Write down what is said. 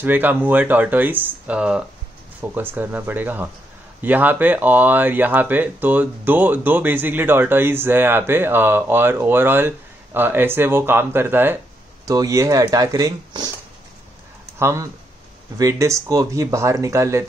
कछुए का मुंह है, टॉर्टोइस, फोकस करना पड़ेगा, हाँ यहाँ पे और यहाँ पे, तो दो बेसिकली टॉर्टोइस है यहाँ पे, और ओवरऑल ऐसे वो काम करता है। तो ये है अटैक रिंग। हम वेट डिस्क को भी बाहर निकाल लेते।